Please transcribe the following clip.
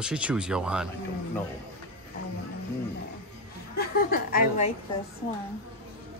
She choose, Johan? I don't know. I like this one.